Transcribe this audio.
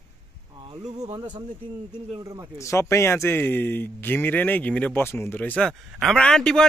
लुबुभन्दा something 3 kilometre माथि हो। सबै यहाँ चाहिँ घिमिरे नै घिमिरे बस्नु हुँदो रहेछ। हाम्रो आन्टी पनि।